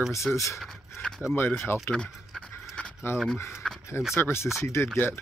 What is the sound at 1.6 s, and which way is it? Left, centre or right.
Speech, left.